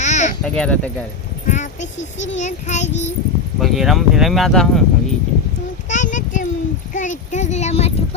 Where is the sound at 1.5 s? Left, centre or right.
Left.